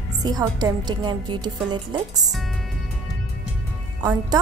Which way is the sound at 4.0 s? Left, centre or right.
Centre.